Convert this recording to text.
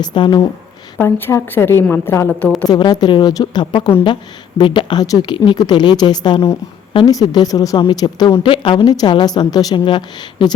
చేస్తాను. పంచాక్షరి మంత్రాలతో శివరాత్రి రోజు తప్పకుండా బిడ్డ ఆచూకీ నీకు తెలియజేస్తాను అని సిద్ధేశ్వర స్వామి చెప్తూ ఉంటే అవని చాలా సంతోషంగా.